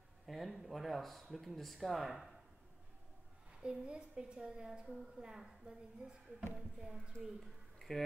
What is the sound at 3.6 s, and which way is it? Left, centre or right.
A woman's voice, centre.